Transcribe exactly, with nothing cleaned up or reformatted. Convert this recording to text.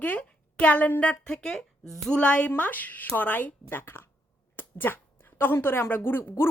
Calendar থেকে জুলাই মাস সরাই দেখা যা, তখন তোরে আমরা গুরু গুরু।